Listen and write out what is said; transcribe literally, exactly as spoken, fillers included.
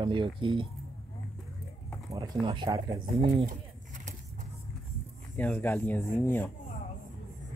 Meu aqui. Mora aqui numa chácarazinha. Tem as galinhazinhas, ó.